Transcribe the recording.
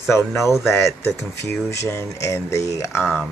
So know that the confusion and the